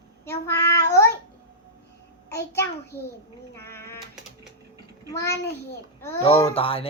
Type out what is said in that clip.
เดี๋ยวพาเอ้ย ไอ้เจ้าเห็ดนี่นะ มันเห็ดเอ้ย โอ้ ตายแน่